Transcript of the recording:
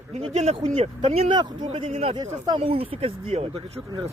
Ну нигде нахуй нет. Да мне нахуй твой, блядь, не надо, я сейчас сам могу его, сука, сделать. Ну так и что ты мне?